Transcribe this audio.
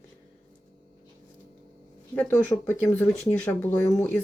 Для того, щоб потім зручніше було йому і